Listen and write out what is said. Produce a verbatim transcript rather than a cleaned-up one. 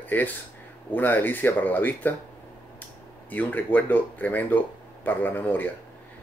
Es una delicia para la vista y un recuerdo tremendo para la memoria.